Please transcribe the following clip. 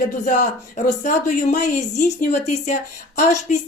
За розсадою має здійснюватися аж після.